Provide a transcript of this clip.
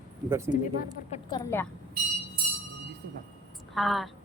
दर्शन तुम्ही बरोबर कट करल्या. दिसतो का? हा.